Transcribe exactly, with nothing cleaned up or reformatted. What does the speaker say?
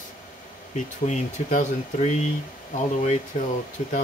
Between two thousand three all the way till two thousand.